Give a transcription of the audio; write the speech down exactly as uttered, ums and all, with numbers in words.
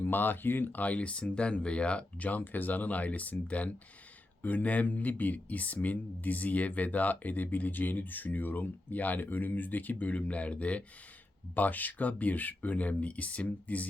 Mahir'in ailesinden veya Canfeza'nın ailesinden önemli bir ismin diziye veda edebileceğini düşünüyorum. Yani önümüzdeki bölümlerde başka bir önemli isim diziye